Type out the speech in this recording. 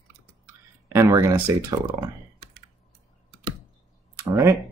And we're going to say total. All right.